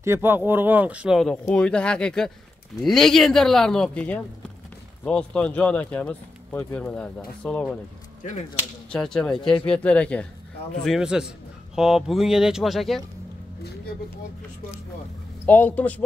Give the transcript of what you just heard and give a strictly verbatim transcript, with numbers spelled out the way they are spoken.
Tepaqo'rg'on qishlog'ida qo'yni haqiqiy legendarlarni olib kelgan Dostonjon akamiz qo'y fermalarida. Assalomu alaykum. Keling. Charchamay, kayfiyatlar aka. Tuzukmisiz? Xo'p, bugunga necha bosh aka? Bugunga bir oltmish bosh bor. oltmish.